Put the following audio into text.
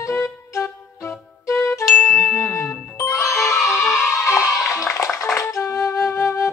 (no speech)